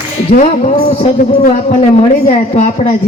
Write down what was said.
જો ગુરુ સદગુરુ આપણને મળી જાય તો આપણા.